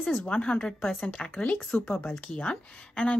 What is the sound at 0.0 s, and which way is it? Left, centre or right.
Speech, left.